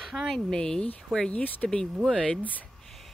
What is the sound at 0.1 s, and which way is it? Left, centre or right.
Speech, centre.